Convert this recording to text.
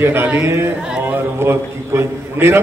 डाली है और वो कोई मेरा।